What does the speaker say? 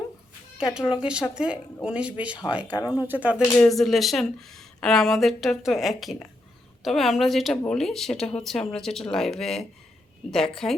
ক্যাটালগের সাথে 19-20 হয়, কারণ হচ্ছে তাদের রেজুলেশন আর আমাদেরটা তো একই না। তবে আমরা যেটা বলি সেটা হচ্ছে আমরা যেটা লাইভে দেখাই।